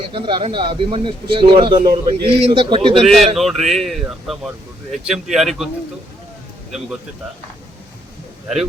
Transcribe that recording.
ಯಾಕಂದ್ರೆ ಅರಣ್ಯ ಅಭಿಮನ್ಯು ಸ್ಟುಡಿಯೋ ವಿಷ್ಣುವರ್ಧನ್ ಅವ್ರ ಬಗ್ಗೆ ಈ ಹಿಂದೆ ಕೊಟ್ಟಿದ್ದಂತ. ನೋಡ್ರಿ, ಅರ್ಥ ಮಾಡ್ಕೊಡ್ರಿ. HMT ಯಾರಿಗೆ ಗೊತ್ತಿತ್ತು? ನಿಮ್ಗೆ ಗೊತ್ತಿತ್ತಾ? ಯಾರಿಗೂ?